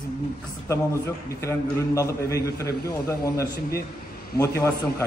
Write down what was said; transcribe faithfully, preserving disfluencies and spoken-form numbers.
Kısıtlamamız yok. Bitiren ürününü alıp eve götürebiliyor. O da onlar için bir motivasyon kaynağı.